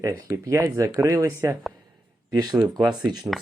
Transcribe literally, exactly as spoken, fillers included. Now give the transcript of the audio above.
F E п'ять, закрилися, пішли в класичну.